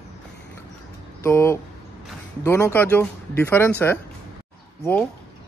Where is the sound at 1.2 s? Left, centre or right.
Centre.